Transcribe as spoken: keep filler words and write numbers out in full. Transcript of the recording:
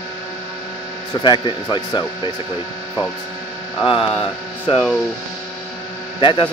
Surfactant is like soap, basically, folks. Uh, so that doesn't